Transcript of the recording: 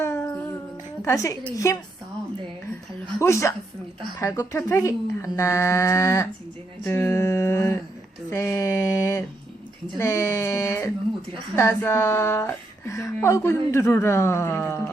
그 이후로 이제 다시 힘. 네. 달려왔던 것 같습니다. 발굽혀펴기. 하나, 둘, 셋, 넷, 다섯. 아이고, 힘들어라.